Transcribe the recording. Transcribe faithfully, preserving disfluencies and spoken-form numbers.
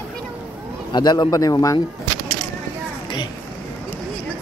Adalon pa ni Mamang. Okay.